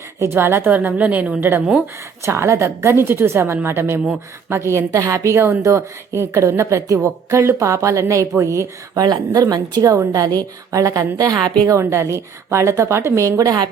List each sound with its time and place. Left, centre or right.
0.2 s a woman's voice: right
0.7 s a woman's voice: right
1.4 s a woman's voice: right
2.2 s a woman's voice: right
4.9 s a woman's voice: right
6.8 s a woman's voice: right
10.1 s a woman's voice: right
11.7 s a woman's voice: right